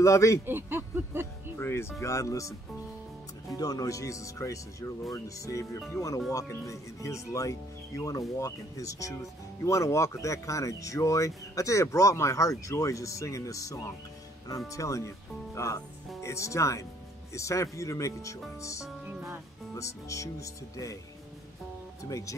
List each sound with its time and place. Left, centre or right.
0.0 s speech: left
0.5 s a sound: right
1.6 s speech: left
3.5 s speech: left
19.0 s music: centre
19.7 s speech: left
22.0 s speech: left